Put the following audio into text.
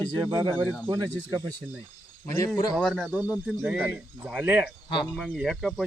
बराबरीत कोणाचीच कपाशी नाही. म्हणजे पुरा फवारण्या दोन दोन तीन तीन नाही, झाल्या. झाल्या, पण मग ह्या कपाशी.